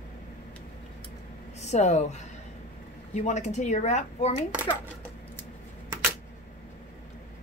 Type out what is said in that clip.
So, you want to continue your wrap for me? Sure.